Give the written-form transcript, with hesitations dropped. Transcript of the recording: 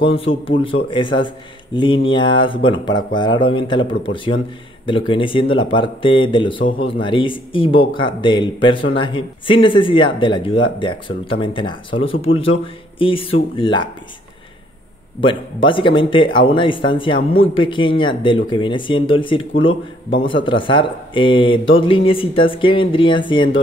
con su pulso esas líneas, bueno, para cuadrar obviamente la proporción de lo que viene siendo la parte de los ojos, nariz y boca del personaje, sin necesidad de la ayuda de absolutamente nada, solo su pulso y su lápiz. Bueno, básicamente a una distancia muy pequeña de lo que viene siendo el círculo vamos a trazar dos lineecitas que vendrían siendo